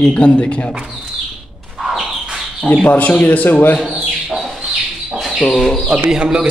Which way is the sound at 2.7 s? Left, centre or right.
Left.